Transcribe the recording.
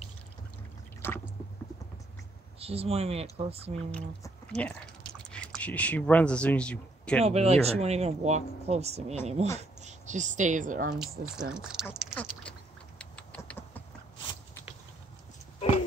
She just won't even get close to me anymore. Yeah. She runs as soon as you get near No, but like she her. won't even walk close to me anymore. She stays at arm's distance.